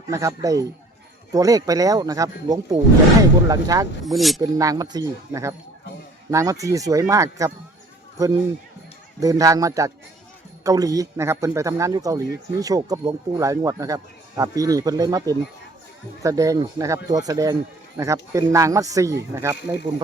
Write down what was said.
นะครับ ได้ ตัวเลขไปแล้วนะครับ หลวงปู่เขียนให้บนหลังช้างมือนี้เป็นนางมัทรีนะครับ นางมัทรีสวยมากครับ เพิ่น เดินทางมาจาก เกาหลีนะครับเพิ่นไปทำงานอยู่เกาหลีมีโชคกับหลวงปู่หลายงวดนะครับปีนี้เพิ่นเลยมาเป็น แสดงนะครับ ตัวแสดงนะครับ เป็นนางมัทรีนะครับ ในบุญ